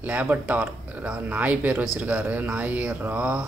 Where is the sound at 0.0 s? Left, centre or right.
Right.